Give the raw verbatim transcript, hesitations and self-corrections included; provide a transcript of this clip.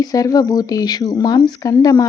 ಸರ್ವಭೂತೇಷು ಮಾಂ ಸ್ಕಂದ.